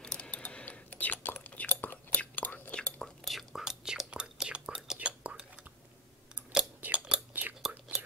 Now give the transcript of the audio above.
Tico, tico, tico, tico, tico, tico, tico, tico. Tico, tico, tico.